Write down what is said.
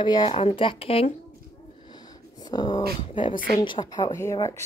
Area and decking. So a bit of a sun trap out here actually.